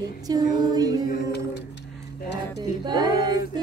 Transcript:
To you. Happy birthday.